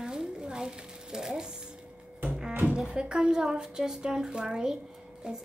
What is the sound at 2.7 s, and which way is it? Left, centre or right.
Speech, centre.